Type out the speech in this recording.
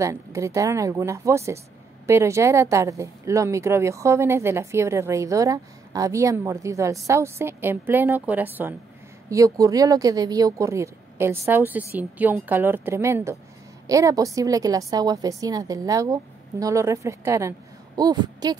Gritaron algunas voces, pero ya era tarde. Los microbios jóvenes de la fiebre reidora habían mordido al sauce en pleno corazón. Y ocurrió lo que debía ocurrir. El sauce sintió un calor tremendo. Era posible que las aguas vecinas del lago no lo refrescaran. ¡Uf! ¡Qué